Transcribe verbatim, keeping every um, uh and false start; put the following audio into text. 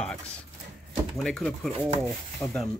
Box when they could have put all of them